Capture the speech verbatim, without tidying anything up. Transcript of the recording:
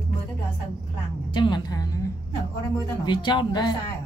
មើលទៅវាអត់សូវខ្លាំង អញ្ចឹងមិនថាណា អូនមើលទៅ វាចោតដែរ។